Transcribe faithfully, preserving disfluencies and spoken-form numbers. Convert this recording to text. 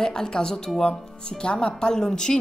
Al caso tuo. Si chiama palloncino.